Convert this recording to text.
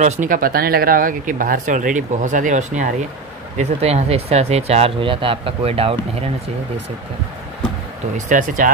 रोशनी का पता नहीं लग रहा होगा क्योंकि बाहर से ऑलरेडी बहुत ज़्यादा रोशनी आ रही है। जैसे तो यहाँ से इस तरह से चार्ज हो जाता है, आपका कोई डाउट नहीं रहना चाहिए, देख सकते हो। तो इस तरह से चार्ज।